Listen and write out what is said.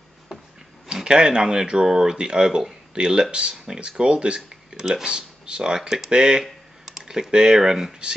Okay, now I'm going to draw the oval, the ellipse, I think it's called, this ellipse. So I click there, click there, and you see